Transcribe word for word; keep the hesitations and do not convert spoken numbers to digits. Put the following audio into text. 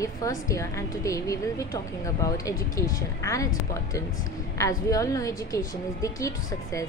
First year, and today we will be talking about education and its importance. As we all know, education is the key to success.